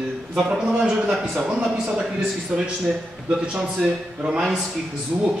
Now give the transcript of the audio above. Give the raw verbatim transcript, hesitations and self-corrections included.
Zaproponowałem, żeby napisał. On napisał taki rys historyczny dotyczący romańskich złót.